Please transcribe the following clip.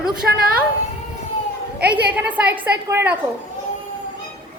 রূপসা নাও, এই যে এখানে সাইড সাইড করে রাখো।